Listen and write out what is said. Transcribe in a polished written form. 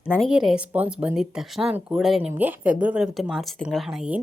ನನಗೆ ರೆಸ್ಪಾನ್ಸ್ ಬಂದಿದ್ದ ತಕ್ಷಣ ನಾನು ಕೂಡಲೇ ನಿಮಗೆ ಫೆಬ್ರವರಿ ಮತ್ತು ಮಾರ್ಚ್ ತಿಂಗಳ ಹಣ ಏನು.